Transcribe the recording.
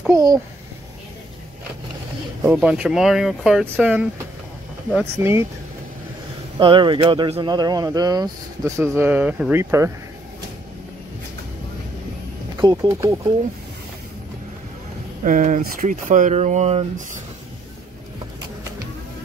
Cool. A whole bunch of Mario Karts in. That's neat. Oh, there we go. There's another one of those. This is a Reaper. Cool, cool, cool, cool. And Street Fighter ones.